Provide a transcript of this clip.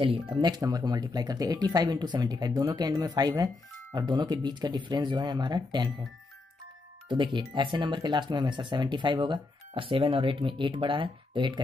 चलिए अब next number को मल्टीप्लाई करते हैं, 85 इंटू 75, दोनों के एंड में 5 है और दोनों के बीच का डिफरेंस जो है हमारा 10 है। तो देखिए ऐसे नंबर के लास्ट में हमेशा 75 होगा और 7 और 8 में 8 बड़ा है तो 8 का।